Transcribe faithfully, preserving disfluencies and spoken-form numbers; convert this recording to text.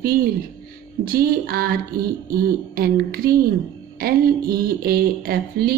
Wheel, G R E E N green, L E A F.